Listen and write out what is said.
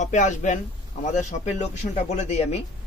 শপে আসবেন, আমাদের শপের লোকেশনটা বলে দিই আমি।